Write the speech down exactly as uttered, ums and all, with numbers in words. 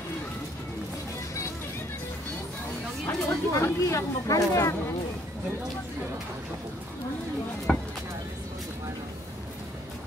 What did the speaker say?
아니, 어디 감기약 먹고.